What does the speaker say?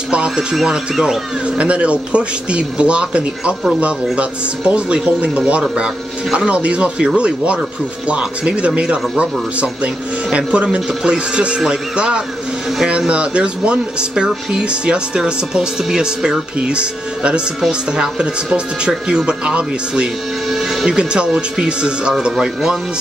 Spot that you want it to go. And then it'll push the block in the upper level that's supposedly holding the water back. I don't know, these must be really waterproof blocks. Maybe they're made out of rubber or something. And put them into place just like that. And there's one spare piece. Yes, there is supposed to be a spare piece. That is supposed to happen. It's supposed to trick you, but obviously you can tell which pieces are the right ones.